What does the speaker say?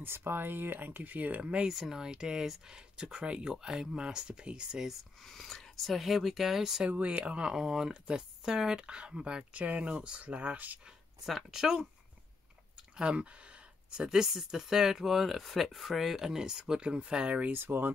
Inspire you and give you amazing ideas to create your own masterpieces. So here we go. So we are on the third handbag journal slash satchel. So this is the third one, a flip through, and it's Woodland Fairies one.